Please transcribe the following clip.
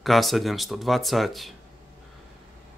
K720.